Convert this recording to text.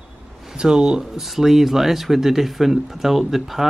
Little sleeves like this with the different the